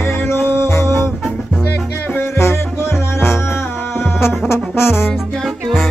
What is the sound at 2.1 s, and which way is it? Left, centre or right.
Music, left.